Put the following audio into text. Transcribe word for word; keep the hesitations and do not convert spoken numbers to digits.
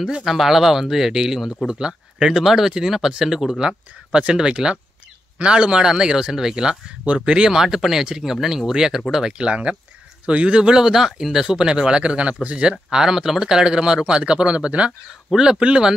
வந்து நம்ம அளவாக வந்து டெய்லியும் வந்து கொடுக்கலாம். ரெண்டு மாடு வச்சுருந்தீங்கன்னா பத்து சென்ட் கொடுக்கலாம், பத்து சென்ட் வைக்கலாம். நாலு மாடாக இருந்தால் இருபது சென்ட் வைக்கலாம். ஒரு பெரிய மாட்டுப்பண்ணை வச்சுருக்கீங்க அப்படின்னா நீங்கள் ஒரு ஏக்கர் கூட வைக்கலாங்க. ஸோ இது இவ்வளவு தான் இந்த சூப்பர் நேப்பியர் வளர்க்குறதுக்கான ப்ரொசீஜர். ஆரம்பத்தில் மட்டும் களை எடுக்கிற மாதிரி இருக்கும். அதுக்கப்புறம் வந்து பார்த்தீங்கன்னா உள்ள பில்லு வந்து.